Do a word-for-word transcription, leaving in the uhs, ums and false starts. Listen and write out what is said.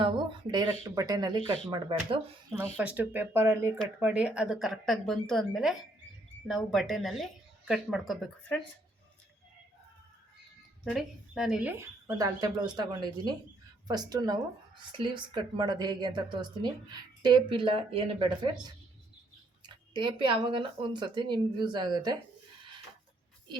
ನಾವು direct ಬಟ್ಟೆನಲ್ಲಿ cut ಮಾಡಬಾರ್ದು. ನಾವು ಫಸ್ಟು ಪೇಪರಲ್ಲಿ ಕಟ್ ಮಾಡಿ ಅದು ಕರೆಕ್ಟಾಗಿ ಬಂತು ಅಂದಮೇಲೆ ನಾವು ಬಟ್ಟೆನಲ್ಲಿ ಕಟ್ ಮಾಡ್ಕೋಬೇಕು ಫ್ರೆಂಡ್ಸ್. ನೋಡಿ, ನಾನಿಲ್ಲಿ ಒಂದು ಅಳತೆ ಬ್ಲೌಸ್ ತಗೊಂಡಿದ್ದೀನಿ. ಫಸ್ಟು ನಾವು ಸ್ಲೀವ್ಸ್ ಕಟ್ ಮಾಡೋದು ಹೇಗೆ ಅಂತ ತೋರಿಸ್ತೀನಿ. ಟೇಪ್ ಇಲ್ಲ, ಏನು ಬೇಡ ಫ್ರೆಂಡ್ಸ್. ಟೇಪ್ ಯಾವಾಗನ ಒಂದು ಸತಿ ನಿಮ್ಗೆ ಯೂಸ್ ಆಗುತ್ತೆ. ಈ.